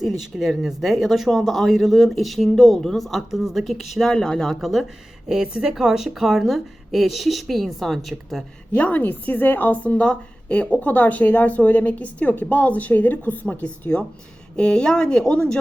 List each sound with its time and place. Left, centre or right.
0.0 s speech: centre
8.7 s a woman's voice: centre